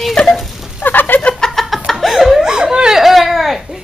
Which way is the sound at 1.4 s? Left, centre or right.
Centre.